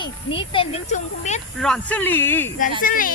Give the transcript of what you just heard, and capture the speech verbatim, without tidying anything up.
Ní tên tiếng Trung không biết. Ròn sư lì. Ròn sư lì.